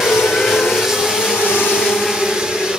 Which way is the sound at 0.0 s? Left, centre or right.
Centre.